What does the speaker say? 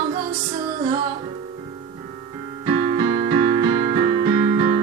Goes along.